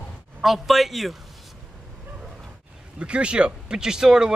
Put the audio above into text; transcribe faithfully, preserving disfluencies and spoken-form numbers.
I'll fight you. Mercutio, put your sword away.